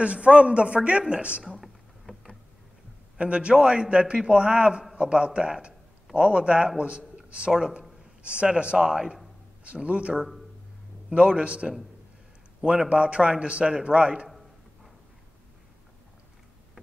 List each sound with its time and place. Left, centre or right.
0.0 s a man's voice: right
3.2 s a man's voice: right
8.2 s speech: right
8.7 s speech: centre
9.8 s a man's voice: right
12.9 s a man's voice: right